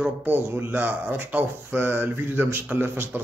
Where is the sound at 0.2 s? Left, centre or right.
Right.